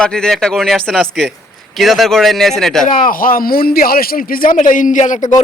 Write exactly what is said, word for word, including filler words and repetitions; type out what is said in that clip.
আকৃতির একটা গরু নিয়ে আসছেন আজকে, কি জাতের গরু নিয়ে আসছেন এটা? এটা হ- মুন্ডি হলস্টন ফ্রিজিয়ান, এটা ইন্ডিয়ার একটা গরু।